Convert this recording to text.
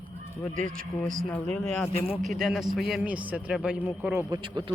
Водичку ось налили, а димок іде на своє місце. Треба йому коробочку тут.